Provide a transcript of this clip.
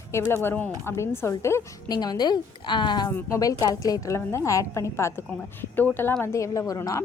எவ்வளோ வரும் அப்படின்னு சொல்லிட்டு நீங்கள் வந்து மொபைல் கால்குலேட்டரில் வந்து ஆட் பண்ணி பார்த்துக்கோங்க. டோட்டலாக வந்து எவ்வளோ வரும்னா.